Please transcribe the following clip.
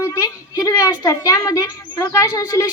ते हिरवे असतात. त्यामध्ये प्रकाश संश्लेषण.